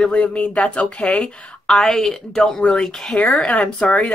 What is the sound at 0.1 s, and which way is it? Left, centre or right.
Speech, left.